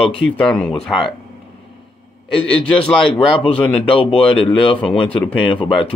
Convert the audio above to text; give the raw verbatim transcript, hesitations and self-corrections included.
Keith Thurman was hot. It, it's just like rappers and the dope boy that left and went to the pen for about two.